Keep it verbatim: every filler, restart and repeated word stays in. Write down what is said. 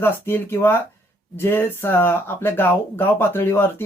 असतील किंवा जे स- आपल्या गाव गाव पातळीवरती.